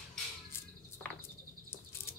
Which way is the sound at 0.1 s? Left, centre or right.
Centre.